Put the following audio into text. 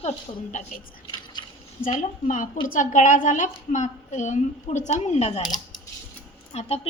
Cut करून टाकायचा. झालं, पुढचा गळा झाला, पुढचा मुंडा झाला. आता.